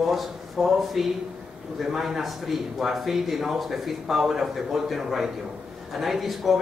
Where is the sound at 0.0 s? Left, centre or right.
Centre.